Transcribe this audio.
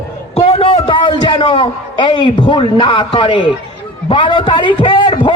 কোন দল যেন এই ভুল না করে। 12 তারিখের।